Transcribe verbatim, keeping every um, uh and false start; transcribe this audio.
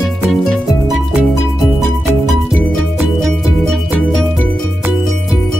(no speech)